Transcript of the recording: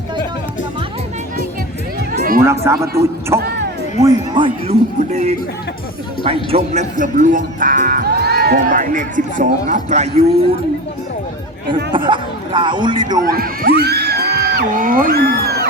ผู้รักษาประตูชกอุ้ยไม่ลูกพเดง ไปชกแล้วเกือบลวงตาของหมายเลข 12 ครับประยูน ราอุลิโดยิง โอ้ย